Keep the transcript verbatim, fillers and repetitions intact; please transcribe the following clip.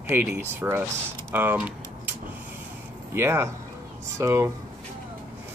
Hades for us. Um, yeah, so.